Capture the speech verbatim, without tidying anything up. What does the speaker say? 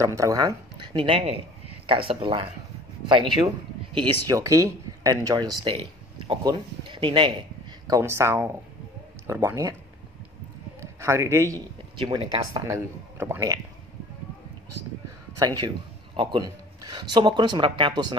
ត្រឹមត្រូវហើយនេះណែកៅសិបដុល្លារ Thank you. Here is your key. Enjoy your stay. អរគុណនេះណែកូនសោរបស់អ្នកហើយរីករាយជាមួយនឹងការស្នាក់នៅរបស់អ្នក Thank you. អរគុណសូមអរគុណសម្រាប់ការទស្សនា។